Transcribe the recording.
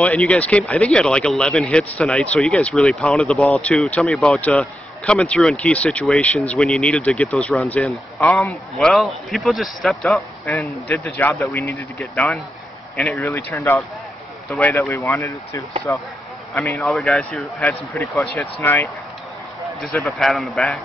And you guys came, I think you had like 11 hits tonight, so you guys really pounded the ball too. Tell me about coming through in key situations when you needed to get those runs in. Well, people just stepped up and did the job that we needed to get done, and it really turned out the way that we wanted it to. So, I mean, all the guys who had some pretty clutch hits tonight deserve a pat on the back.